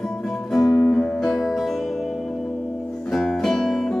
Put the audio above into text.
(no speech)